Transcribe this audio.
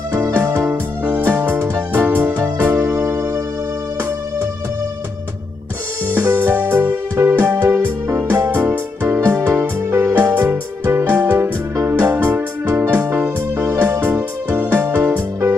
(no speech)